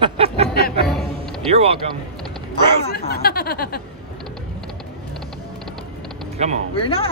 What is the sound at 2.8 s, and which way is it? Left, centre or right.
Speech, left.